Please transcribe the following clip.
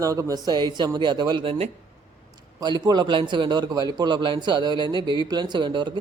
നമുക്ക് മെസ്സേജ് അയച്ചാൽ മതി. അതേപോലെ തന്നെ വലിപ്പമുള്ള പ്ലാന്റ്സ് വേണ്ടവർക്ക് വലിപ്പമുള്ള പ്ലാന്റ്സ്, അതേപോലെ തന്നെ ബേബി പ്ലാന്റ്സ് വേണ്ടവർക്ക്.